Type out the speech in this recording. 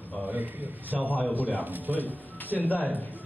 消化又不良，所以现在。